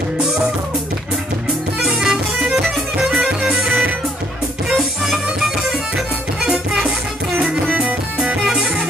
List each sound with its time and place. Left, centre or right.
1.8 s music: centre